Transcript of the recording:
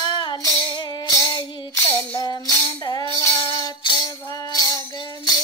ले रही कलम दवात भाग।